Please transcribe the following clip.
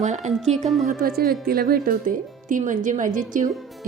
मला आणखी एका महत्त्वाच्या व्यक्तीला भेटवते, ती म्हणजे माझी चिव.